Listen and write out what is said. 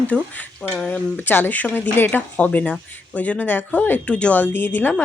কিন্তু চালের সঙ্গে দিলে এটা হবে না। ওই জন্য দেখো একটু জল দিয়ে দিলাম।